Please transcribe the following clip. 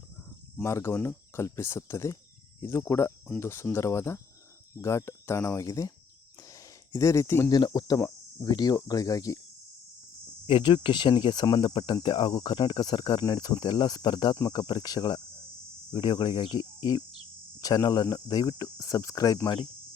ಮಾರ್ಗವನ್ನು ಕಲ್ಪಿಸುತ್ತದೆ. ಇದು ಕೂಡ ಒಂದು ಸುಂದರವಾದ ಘಾಟ್ ತಾಣವಾಗಿದೆ. ಇದೇ ರೀತಿ ಮುಂದಿನ ಉತ್ತಮ ವಿಡಿಯೋಗಳಿಗಾಗಿ, ಎಜುಕೇಷನ್ಗೆ ಸಂಬಂಧಪಟ್ಟಂತೆ ಹಾಗೂ ಕರ್ನಾಟಕ ಸರ್ಕಾರ ನಡೆಸುವಂಥ ಎಲ್ಲ ಸ್ಪರ್ಧಾತ್ಮಕ ಪರೀಕ್ಷೆಗಳ ವಿಡಿಯೋಗಳಿಗಾಗಿ ಈ ಚಾನಲನ್ನು ದಯವಿಟ್ಟು ಸಬ್ಸ್ಕ್ರೈಬ್ ಮಾಡಿ.